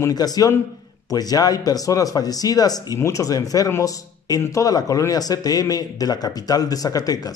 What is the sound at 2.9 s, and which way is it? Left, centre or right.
Speech, left.